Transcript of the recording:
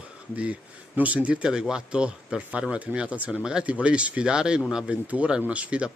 di non sentirti adeguato per fare una determinata azione. Magari ti volevi sfidare in un'avventura, in una sfida.